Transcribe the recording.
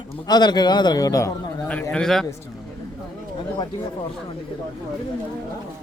ആ തലക്ക്, ആ തലക്ക് കേട്ടോ. അനീഷ.